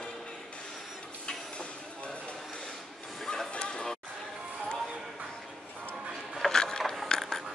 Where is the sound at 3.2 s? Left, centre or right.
Centre.